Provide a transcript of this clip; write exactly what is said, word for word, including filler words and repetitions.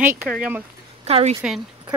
Hate Curry. I'm a Kyrie fan.